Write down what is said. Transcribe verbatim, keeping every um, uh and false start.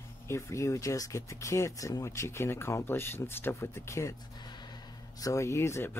If you just get the kits and what you can accomplish and stuff with the kits. So I use it.